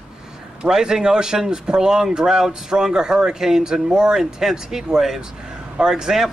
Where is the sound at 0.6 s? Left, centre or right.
Centre.